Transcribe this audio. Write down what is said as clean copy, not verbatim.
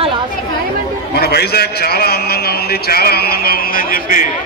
మన వైజాగ్ చాలా అందంగా ఉంది, చాలా అందంగా ఉంది అని చెప్పి.